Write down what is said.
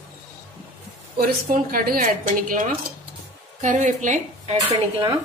ஒரு ஸ்பூன் கடுகு ஆட் பண்ணிக்கலாம். கருவேப்பிலை ஆட் பண்ணிக்கலாம்.